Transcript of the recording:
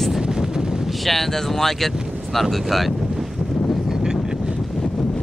Shannon doesn't like it. It's not a good kite.